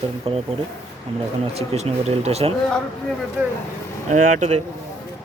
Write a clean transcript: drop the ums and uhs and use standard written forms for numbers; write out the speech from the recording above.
করার পরে আমরা এখন আছি কৃষ্ণনগর রেল স্টেশন। আটো দে।